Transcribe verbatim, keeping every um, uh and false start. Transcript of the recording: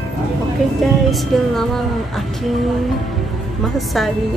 Okay guys, yun lamang ang aking masasabi.